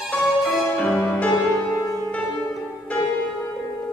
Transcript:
(no speech)